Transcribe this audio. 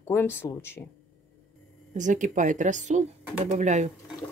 В коем случае. Закипает рассол, добавляю.